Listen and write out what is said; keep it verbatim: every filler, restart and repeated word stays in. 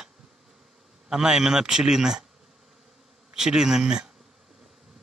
Она именно пчелины, пчелиными.